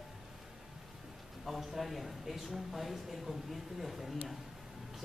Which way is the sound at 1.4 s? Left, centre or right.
Centre.